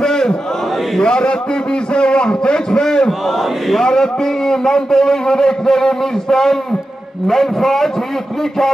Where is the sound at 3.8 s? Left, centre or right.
Left.